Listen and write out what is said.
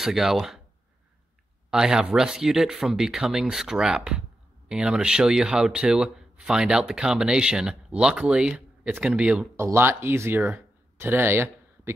Ago, I have rescued it from becoming scrap, and I'm going to show you how to find out the combination. Luckily, it's going to be a lot easier today.